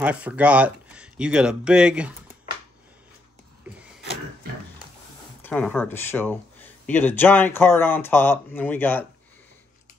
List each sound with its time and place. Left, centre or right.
0.0 s speech: centre
5.4 s speech: centre